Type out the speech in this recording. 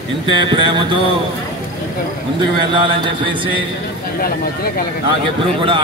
ఇంతే ప్రేమతో ముందుకు వెళ్ళాలని చెప్పేసి నాకెప్పుడు కూడా.